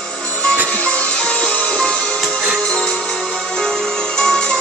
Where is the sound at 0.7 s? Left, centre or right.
Left.